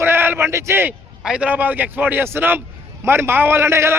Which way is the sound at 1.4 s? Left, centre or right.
Right.